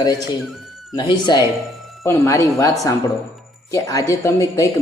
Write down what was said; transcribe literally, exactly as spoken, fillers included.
કરે છે? નહીં સાહેબ, પણ મારી વાત સાંભળો કે આજે તમે કંઈક.